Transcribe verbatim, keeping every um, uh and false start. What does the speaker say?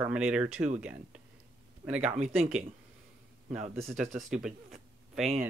Terminator two again. And it got me thinking. No, this is just a stupid fan.